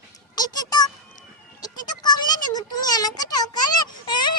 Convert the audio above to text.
এটা তো কমলা লেবু, তুমি আমাকে ঠকালে।